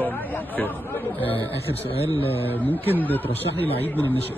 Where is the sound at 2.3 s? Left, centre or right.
Left.